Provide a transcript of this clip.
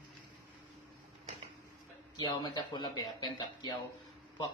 เกลียวมันจะคนละแบบกันกับเกลียวพวก